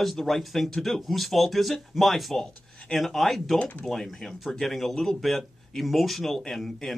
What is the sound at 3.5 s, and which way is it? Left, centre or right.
Speech, left.